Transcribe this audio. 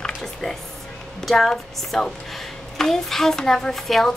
Just this Dove soap. This has never failed.